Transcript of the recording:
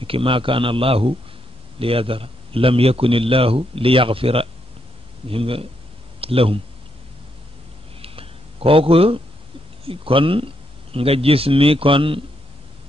Ki maa kaana allahu li yadara, lam yakun illahu li yaxfira nga lahum. Kooku kon nga gis ni kon.